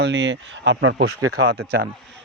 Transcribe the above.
নিয়ে আপনার পশুকে খাওয়াতে চান।